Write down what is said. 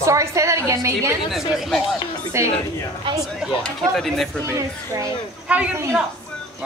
Sorry, say that again, Megan. Keep it in there, See? Yeah, keep that in there for a bit. How are you going to pick it up?